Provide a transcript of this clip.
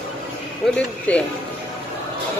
250.